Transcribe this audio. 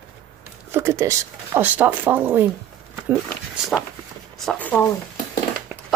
Look at this. Oh, stop following. I mean, stop falling.